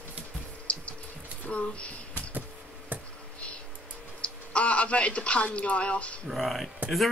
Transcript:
Oh. I voted the pan guy off. Right. Is there